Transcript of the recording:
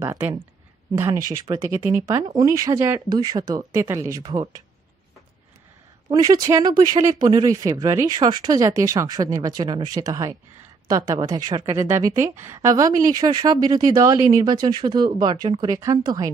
বাতেন। ধানের শীষ প্রতীকে তিনি পান 19,243 ভোট। 1996 সালের 15ই ফেব্রুয়ারি ষষ্ঠ জাতীয় সংসদ নির্বাচন অনুষ্ঠিত হয়। তত্ত্বাবধায়ক সরকারের দাবিতে আওয়ামী লীগ সহ সব বিরোধী দল এই নির্বাচন শুধু বর্জন করে ক্ষান্ত হয়নি।